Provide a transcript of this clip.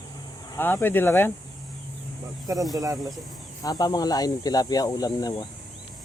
Ah, pwede la rin. Magkano dolar na siya? Ah, pamangalain ning tilapia ulam na, wa.